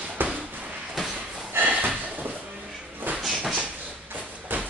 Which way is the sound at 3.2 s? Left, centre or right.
Centre.